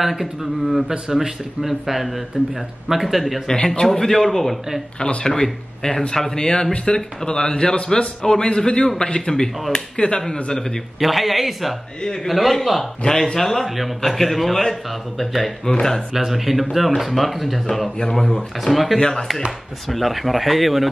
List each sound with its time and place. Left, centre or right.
0.0 s a man's voice: centre
3.4 s speech: centre
5.2 s speech: centre
11.0 s a man's voice: centre
12.0 s speech: centre
12.3 s a man's voice: centre
13.7 s a man's voice: centre
15.6 s speech: centre
16.1 s a man's voice: centre
18.9 s speech: centre
19.9 s a man's voice: centre